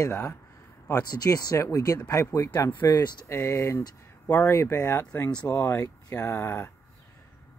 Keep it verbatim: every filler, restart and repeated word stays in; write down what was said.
I'd suggest that we get the paperwork done first and worry about things like uh,